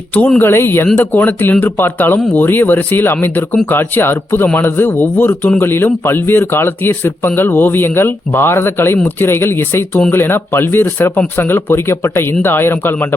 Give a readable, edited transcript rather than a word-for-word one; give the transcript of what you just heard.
தூண்களை எந்த கோணத்தில் நின்று பார்த்தாலும் ஒரே வரிசையில் அமைந்திருக்கும் காட்சி அற்புதமானது. ஒவ்வொரு தூண்களிலும் பல்வேறு காலத்திய சிற்பங்கள், ஓவியங்கள், பாரத கலை முத்திரைகள், இசை தூண்கள் என பல்வேறு சிறப்பம்சங்கள் பொறிக்கப்பட்ட இந்த ஆயிரம் கால் மண்டபம்.